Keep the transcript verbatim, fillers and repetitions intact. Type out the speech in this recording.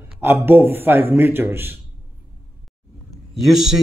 above five meters. You see.